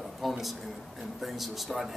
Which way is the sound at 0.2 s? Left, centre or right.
Centre.